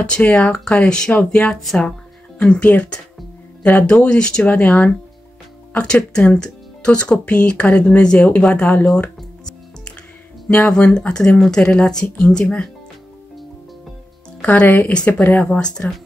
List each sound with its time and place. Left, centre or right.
0.0 s speech: centre
10.8 s speech: centre
14.4 s speech: centre